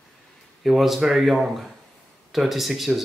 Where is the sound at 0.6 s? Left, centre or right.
Centre.